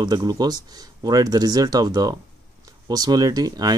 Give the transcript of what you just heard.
Of the glucose. Write the result of the osmolality.